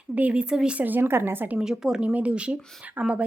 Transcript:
देवीचं विसर्जन करण्यासाठी, म्हणजे पौर्णिमे दिवशी अंबाबाई.